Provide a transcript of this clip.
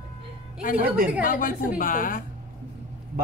Ano, Hindi ka magagalit. Bawal po ba?